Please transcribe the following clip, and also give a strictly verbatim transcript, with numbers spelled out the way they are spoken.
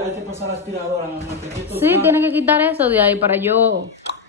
Hay que pasar la aspiradora, mi amor, que esto está- Sí, tienes que quitar eso de ahí para yo.